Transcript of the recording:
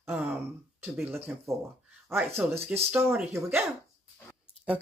to be looking for. All right, so let's get started. Here we go.